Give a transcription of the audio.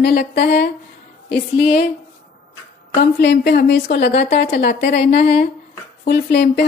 लगता है, इसलिए कम फ्लेम पे हमें इसको लगातार चलाते रहना है। फुल फ्लेम पे।